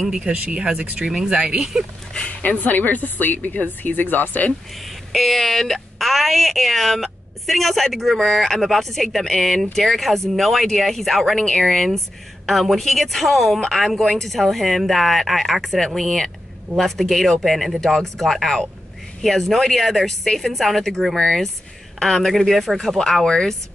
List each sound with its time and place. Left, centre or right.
0.1 s speech: right
2.1 s speech: left
4.7 s speech: centre
23.2 s speech: centre